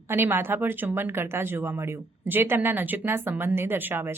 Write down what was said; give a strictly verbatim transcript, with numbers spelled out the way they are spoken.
અને માથા પર ચુંબન કરતા જોવા મળ્યું, જે તેમના નજીકના સંબંધને દર્શાવે.